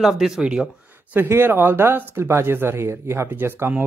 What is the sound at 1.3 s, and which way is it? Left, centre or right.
Speech, right.